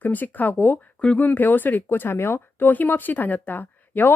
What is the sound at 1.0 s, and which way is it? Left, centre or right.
Speech, left.